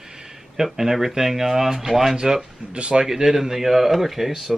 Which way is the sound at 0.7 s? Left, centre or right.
Centre.